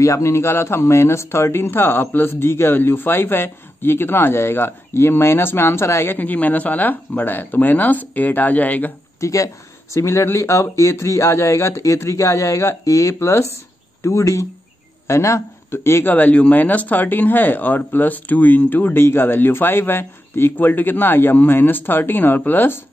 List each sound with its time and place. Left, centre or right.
0.0 s speech: left
6.1 s speech: left
9.2 s speech: left